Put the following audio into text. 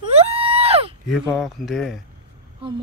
얘가 근데. 어머.